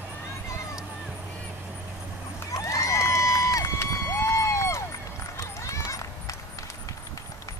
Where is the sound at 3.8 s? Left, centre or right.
Left.